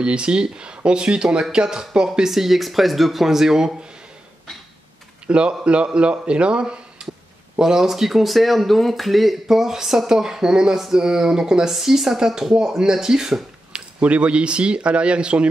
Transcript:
Voyez ici. Ensuite, on a 4 ports PCI Express 2.0. Là, là, là et là. Voilà, en ce qui concerne donc les ports SATA, on a 6 SATA 3 natifs. Vous les voyez ici. À l'arrière, ils sont